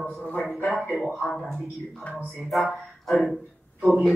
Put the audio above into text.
その場に行かなくても判断できる可能性があるという。